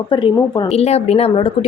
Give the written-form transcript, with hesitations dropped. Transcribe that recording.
அப்பப்போ ரிமூவ் பண்ணணும். இல்லை அப்படின்னா நம்மளோட குட்டி.